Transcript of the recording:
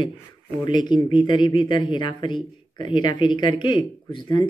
और लेकिन भीतर ही भीतर हेराफेरी करके कुछ धन।